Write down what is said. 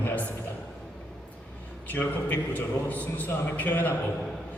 하였습니다. Dual cockpit 구조로 순수함을 표현하고.